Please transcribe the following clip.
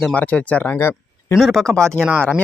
மறைச்சி வச்சிடுறாங்க. இன்னொரு பக்கம் பார்த்தீங்கன்னா ரம்யா.